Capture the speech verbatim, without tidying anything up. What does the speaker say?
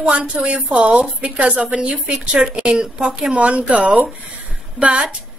Want to evolve because of a new feature in Pokemon Go, but